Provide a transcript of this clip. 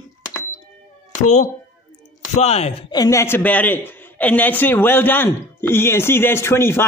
4, 5, and that's about it. And that's it. Well done. You can see that's 25.